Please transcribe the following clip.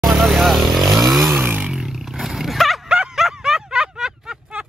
Más rabia.